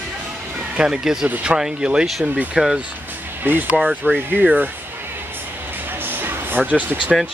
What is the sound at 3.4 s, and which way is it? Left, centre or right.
Speech, right.